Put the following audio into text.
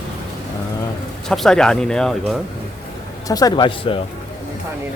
아, 찹쌀이 아니네요, 이건. 찹쌀이 맛있어요.